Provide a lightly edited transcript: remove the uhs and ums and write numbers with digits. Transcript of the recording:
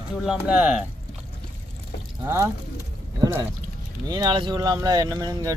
விடலாம்ல? ஆ, எவ்வளோ மீன் அலசி விடலாம்ல? என்ன மீனுன்னு.